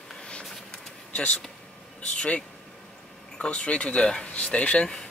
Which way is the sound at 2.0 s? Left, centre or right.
Left.